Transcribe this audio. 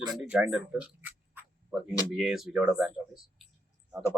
అండి, Joint Director working in BIS Vijayawada branch office. నాతో.